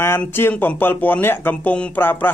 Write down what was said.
ជាង7000នាក់កំពុងប្រើប្រាស់។